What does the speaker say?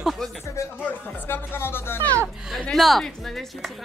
Vou se inscrever, amor, se inscreve no canal da Dani aí. Não.